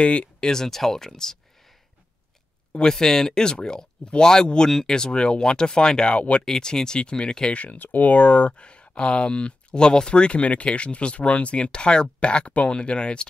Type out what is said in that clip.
Is intelligence within Israel. Why wouldn't Israel want to find out what AT&T Communications or Level 3 Communications, which runs the entire backbone of the United